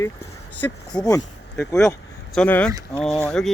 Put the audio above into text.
19분 됐고요. 저는 여기.